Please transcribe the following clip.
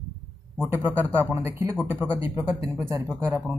ଗୋଟେ ପ୍ରକାର ତ ଆପଣ ଦେଖିଲେ, ଗୋଟେ ପ୍ରକାର, ଦୁଇ ପ୍ରକାର, ତିନି ପ୍ରକାର, ଚାରି ପ୍ରକାର ଆପଣ।